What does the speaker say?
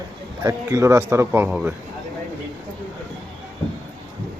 1 kilo রাস্তারও কম হবে।